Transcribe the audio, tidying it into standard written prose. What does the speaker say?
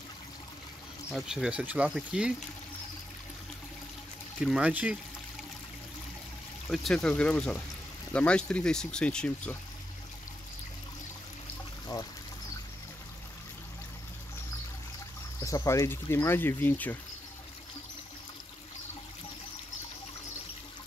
Olha pra você ver, essa tilápia aqui tem mais de 800 gramas, ó. Dá mais de 35 centímetros, ó. Ó. Essa parede aqui tem mais de 20, ó.